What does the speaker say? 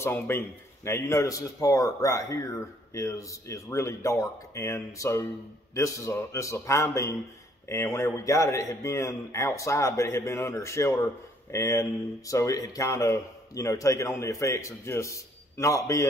On beam. Now you notice this part right here is really dark, and so this is a pine beam, and whenever we got it, it had been outside, but it had been under a shelter, and so it had kind of, you know, taken on the effects of just not being.